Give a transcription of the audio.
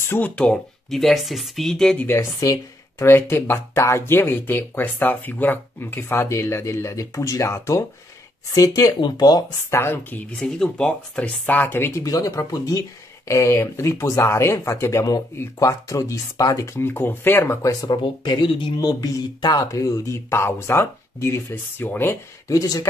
Vissuto diverse sfide, diverse, tra virgolette, battaglie, vedete questa figura che fa del pugilato, siete un po' stanchi, vi sentite un po' stressati, avete bisogno proprio di riposare. Infatti abbiamo il 4 di spade che mi conferma questo proprio periodo di mobilità, periodo di pausa, di riflessione. Dovete cercare